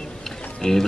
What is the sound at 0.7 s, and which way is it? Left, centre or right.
Speech, left.